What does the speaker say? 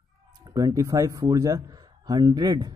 25 4 जा 100।